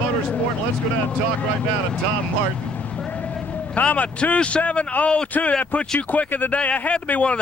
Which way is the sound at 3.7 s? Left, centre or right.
Left.